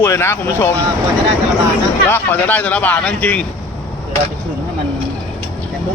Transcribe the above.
เลยนะคุณผู้ชม กว่าจะได้แต่ละบาทนะ แล้วกว่าจะได้แต่ละบาทนั่นจริง เดี๋ยวเราจะขึงให้มัน